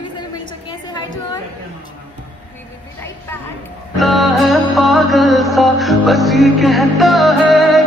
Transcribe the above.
से भी मिल चुके हैं। Say hi to all. We will be right back. है पागल सा बस ये कहता है।